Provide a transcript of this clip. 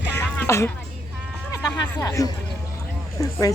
ตาหักค่ะ ไม่